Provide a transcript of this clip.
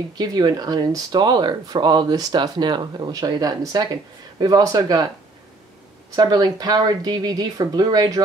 Give you an uninstaller for all of this stuff now, and we'll show you that in a second. We've also got CyberLink PowerDVD for Blu-ray